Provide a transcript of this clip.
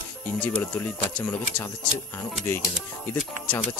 ഇഞ്ചി, വെളുത്തുള്ളി, പച്ചമുളക് ചതച്ച് ആണ് ഉപയോഗിക്കുന്നത്. ഇത് ചതച്ച്.